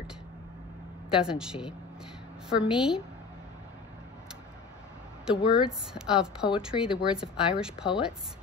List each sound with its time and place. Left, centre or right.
1.2 s speech: centre
5.2 s speech: centre